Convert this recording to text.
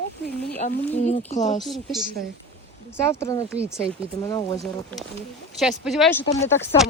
А мені Ну, клас, пішли. Завтра на твій цей підемо, на озеро. Хоча я сподіваюся, що там не так само.